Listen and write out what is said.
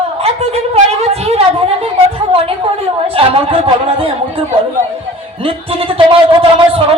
এতদিন পরে বুঝি রাধারানীর কথা মনে পড়লো মাসি। এমন করে বলো না রে, এমন করে বলো না। নিত্য নিত্য তোমার কথা আমার স্মরণ।